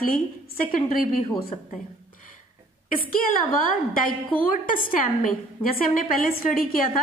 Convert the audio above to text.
Secondary भी हो सकता है। इसके अलावा डाइकोट स्टेम में, जैसे हमने पहले स्टडी किया था।